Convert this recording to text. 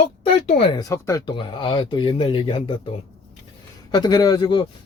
석 달 동안이에요. 석 달 동안. 아, 또 옛날 얘기한다 또. 하여튼 그래가지고.